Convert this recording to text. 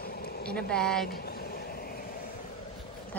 In a bag.